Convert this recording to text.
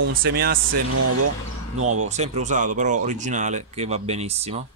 Un semiasse nuovo, nuovo, sempre usato però originale, che va benissimo.